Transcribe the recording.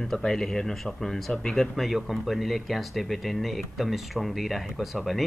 तपाईले हेर्न सक्नुहुन्छ। विगतमा यो कम्पनीले क्यास डिभिडेन्ड नै एकदम स्ट्रङ दिइराखेको छ भने।